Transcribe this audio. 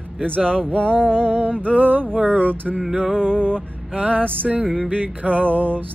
Is I want the world to know I sing because.